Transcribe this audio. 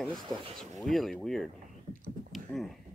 And this stuff is really weird.